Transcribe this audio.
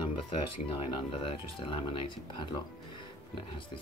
Number 39 under there, just a laminated padlock, and it has this